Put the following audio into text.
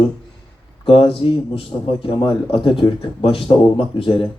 Gazi Mustafa Kemal Atatürk başta olmak üzere.